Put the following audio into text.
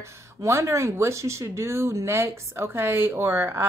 Wondering what you should do next, okay? Or